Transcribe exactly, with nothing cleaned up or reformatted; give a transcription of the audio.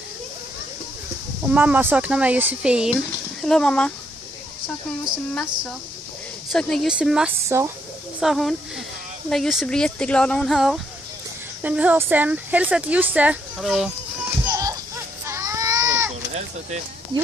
Och mamma saknar mig Josefin. Eller hur mamma? Saknar Josse massor. Saknar Josse massor, sa hon. Eller Josse blir jätteglad när hon hör. Men vi hörs sen. Hälsa till Josse. Hallå! Hallå, ska du hälsa till?